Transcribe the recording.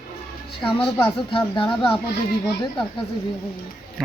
সে আমার পাশে দাঁড়াবে আপদে বিপদে, তার কাছে বিয়ে করবো।